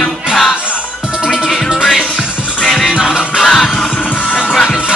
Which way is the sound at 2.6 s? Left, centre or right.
Centre.